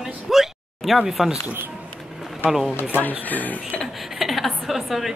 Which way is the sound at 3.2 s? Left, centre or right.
Left.